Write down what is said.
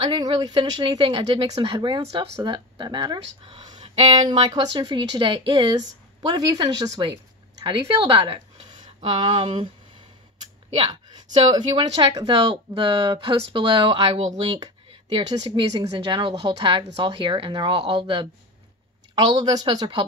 I didn't really finish anything. I did make some headway on stuff, so that matters. And my question for you today is, what have you finished this week? How do you feel about it? Yeah. So if you want to check the post below, I will link the Artistic Musings in general, the whole tag that's all here, and they're all of those posts are public.